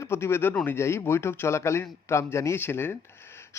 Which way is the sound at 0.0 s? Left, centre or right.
Left.